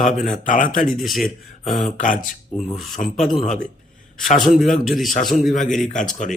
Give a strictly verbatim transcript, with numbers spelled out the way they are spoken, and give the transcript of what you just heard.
হবে না, তাড়াতাড়ি দেশের কাজ সম্পাদন হবে। শাসন বিভাগ যদি শাসন বিভাগেরই কাজ করে।